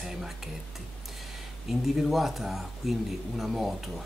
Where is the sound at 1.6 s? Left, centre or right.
Centre.